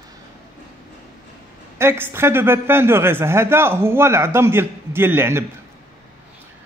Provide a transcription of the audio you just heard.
Extrait de pépins de raisin، هذا هو العظم ديال العنب.